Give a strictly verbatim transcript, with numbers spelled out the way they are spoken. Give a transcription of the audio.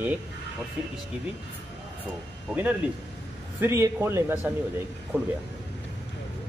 एक और फिर इसकी भी दो होगी ना रिलीज। फिर ये खोलने में आसानी हो जाएगी, खुल गया।